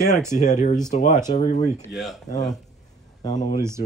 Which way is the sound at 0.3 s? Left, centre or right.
Left.